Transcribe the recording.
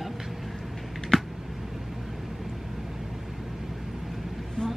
Well,